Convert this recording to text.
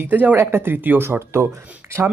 জিতে যাওয়ার একটা তৃতীয় শর্ত।